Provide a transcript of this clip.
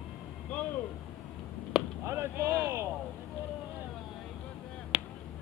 ゴー。あ、ナイスボール。